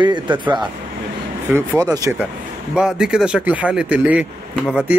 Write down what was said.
والتدفئه في وضع الشتاء. بقى دي كده شكل حاله الايه المفاتيح.